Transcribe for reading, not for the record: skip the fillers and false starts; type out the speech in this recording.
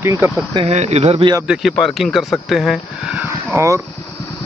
कर सकते हैं। इधर भी आप देखिए पार्किंग कर सकते हैं। और।